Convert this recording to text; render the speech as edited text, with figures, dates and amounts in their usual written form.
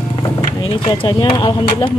Nah, ini cuacanya alhamdulillah.